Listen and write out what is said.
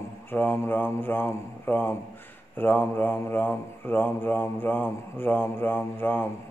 Ram Ram Ram Ram Ram Ram Ram Ram Ram Ram Ram Ram Ram.